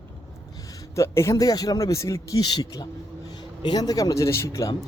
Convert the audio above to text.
তো এখান থেকে আসলে আমরা বেসিক্যালি কী শিখলাম? এখান থেকে আমরা যেটা শিখলাম।